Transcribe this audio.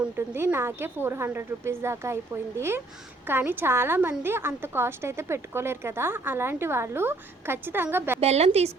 ఉంటుంది. నాకే 400 రూపీస్ దాకా అయిపోయింది. కానీ చాలామంది అంత కాస్ట్ అయితే పెట్టుకోలేరు కదా. అలాంటి వాళ్ళు ఖచ్చితంగా బెల్లం.